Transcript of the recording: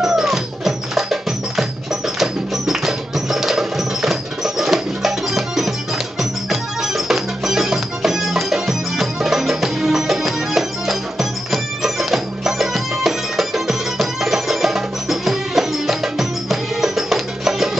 (no speech)